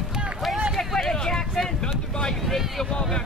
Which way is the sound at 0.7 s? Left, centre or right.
Centre.